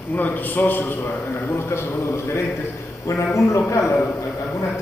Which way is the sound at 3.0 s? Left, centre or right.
Left.